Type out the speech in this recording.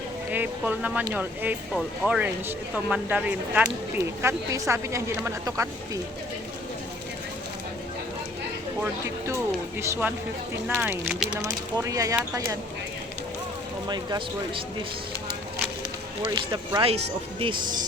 Apple naman yun. Apple, orange. Ito mandarin, kanpi. Kanpi, sabi niya, hindi naman ito kanpi. 42. This one, 59. Hindi naman Korea yata yan. Oh my gosh, where is this? Where is the price of this?